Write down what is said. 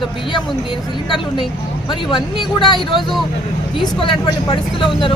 బియ్యం ఉంది, సిలిండర్లు ఉన్నాయి. మరి ఇవన్నీ కూడా ఈరోజు తీసుకోలేనటువంటి పరిస్థితిలో ఉన్నారు.